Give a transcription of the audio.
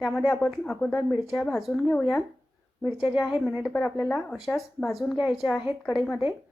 त्यामध्ये आपण अगोदर मिरच्या भाजून घेऊया. मिरच्या ज्या आहे मिनिटभर आपल्याला अशाच भाजून घ्यायच्या आहेत कढईमध्ये.